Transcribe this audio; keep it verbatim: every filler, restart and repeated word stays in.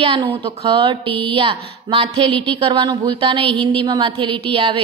નું તો ખટિયા. માથે લીટી કરવાનું ભૂલતા નહીં, હિન્દીમાં માથે લીટી આવે.